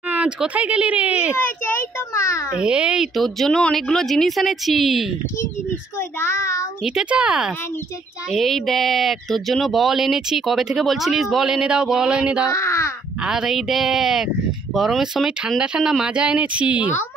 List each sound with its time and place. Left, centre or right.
0.1 s speech: centre
2.1 s a sound: left
2.5 s speech: centre
3.2 s speech: centre
5.9 s child singing: left
6.8 s speech: centre
8.3 s speech: centre
12.5 s baby cry: left
13.2 s speech: centre